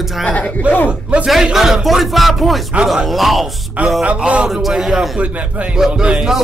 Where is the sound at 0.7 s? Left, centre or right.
Right.